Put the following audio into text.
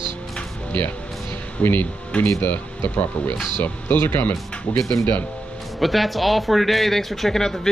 Yeah, we need the proper wheels. So those are coming. We'll get them done. But that's all for today. Thanks for checking out the video.